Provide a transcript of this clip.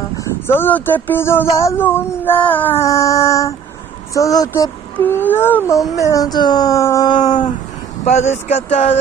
Solo te pido la luna, solo te pido un momento para rescatar.